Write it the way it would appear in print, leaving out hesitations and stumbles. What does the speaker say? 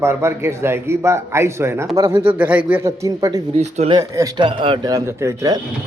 বারবার গ্যাস যায় কি বা আইস হয় না। আমরা কিন্তু দেখাই গিয়ে একটা তিন পাটি ফ্রিজ তোলে এক্সট্রা ড্রাম যাতে হইতে।